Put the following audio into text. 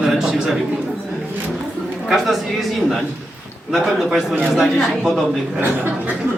Ręcznie w zabiegu. Każda z nich jest inna. Na pewno Państwo nie znajdziecie podobnych elementów.